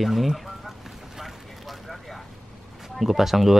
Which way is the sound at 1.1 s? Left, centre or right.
Centre.